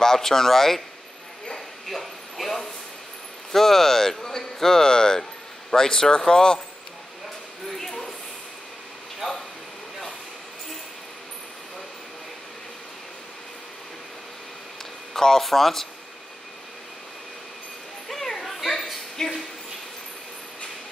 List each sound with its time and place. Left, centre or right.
0.0 s speech: centre
1.9 s vehicle: centre
3.5 s a man's voice: centre; by 6.6 s left
15.1 s speech: centre
18.0 s children playing: centre
18.4 s children playing: centre
19.1 s a woman's voice: centre